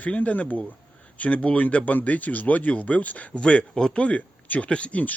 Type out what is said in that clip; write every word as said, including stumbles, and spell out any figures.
Ніде не було? Чи не було ніде бандитів, злодіїв, вбивць? Ви готові? Чи хтось інший?